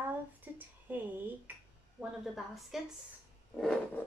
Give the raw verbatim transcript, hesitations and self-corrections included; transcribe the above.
I have to take one of the baskets.